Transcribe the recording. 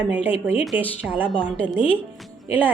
Melt అయిపోయి taste చాలా బాగుంటుంది. ఇలా.